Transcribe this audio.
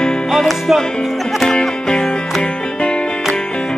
あの下。